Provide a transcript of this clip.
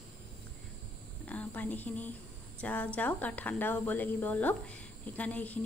পানীখিনি যাওক আৰু ঠাণ্ডা হ'ব লাগিব অলপ, সেইকাৰণে এইখিনি।